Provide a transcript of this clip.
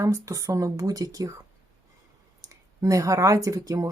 Стосовно будь-яких негараздів, які можуть.